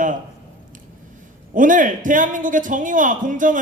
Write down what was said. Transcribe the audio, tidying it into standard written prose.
오늘 대한민국의 정의와 공정은